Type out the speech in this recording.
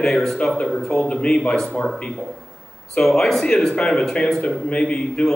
Are stuff that were told to me by smart people. So I see it as kind of a chance to maybe do a